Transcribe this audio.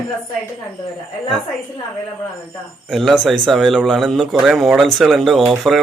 ഡ്രസ്സായിട്ട് കണ്ടുവരാം. എല്ലാ സൈസിലും അവൈലബിൾ ആണ് കേട്ടോ. എല്ലാ സൈസും അവൈലബിൾ ആണ്. ഇന്ന് കുറേ മോഡൽസുകളുണ്ട്, ഓഫറുകൾ.